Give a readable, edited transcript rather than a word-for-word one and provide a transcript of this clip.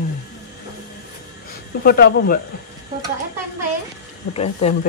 Itu foto apa, Mbak? Botoknya tempe. Foto tempe.